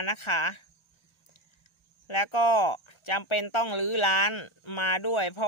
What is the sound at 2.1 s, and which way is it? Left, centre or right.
Speech, left.